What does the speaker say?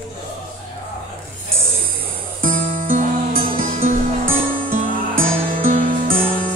(no speech)